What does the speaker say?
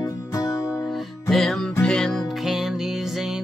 Them pen candies ain't.